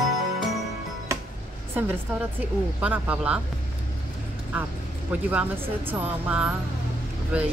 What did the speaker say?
Jsem v restauraci u pana Pavla a podíváme se, co má v